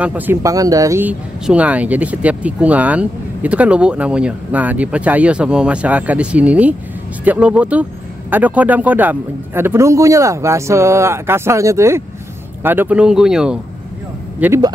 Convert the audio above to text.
Persimpangan dari sungai. Jadi setiap tikungan itu kan lobok namanya. Nah, dipercaya sama masyarakat di sini nih, setiap lobok tuh ada kodam-kodam, ada penunggunya lah, bahasa kasarnya tuh. Ada penunggunya. Jadi.